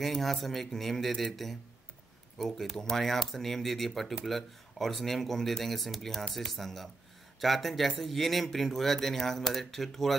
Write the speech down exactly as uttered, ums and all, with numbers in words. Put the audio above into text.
यहाँ से हम एक नेम दे देते हैं। ओके, तो हमारे यहाँ से नेम दे दिए पर्टिकुलर और इस नेम को हम दे देंगे सिंपली यहाँ से संगम। चाहते हैं जैसे ये नेम प्रिंट हो जाए, then यहाँ से थोड़ा।